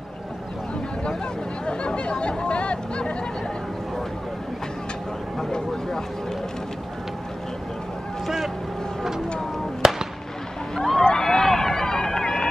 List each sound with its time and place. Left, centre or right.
1.7 s chatter: left
5.5 s vehicle: centre
9.8 s fireworks: centre
11.0 s run: centre